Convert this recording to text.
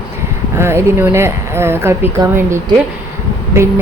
ഇതിനൂനെ കളിപ്പിക്കാൻ വേണ്ടിയിട്ട്. പിന്നെ.